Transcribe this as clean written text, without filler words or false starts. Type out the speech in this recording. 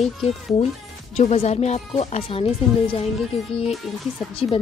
के फूल जो बाज़ार में आपको आसानी से मिल जाएंगे, क्योंकि ये इनकी सब्जी।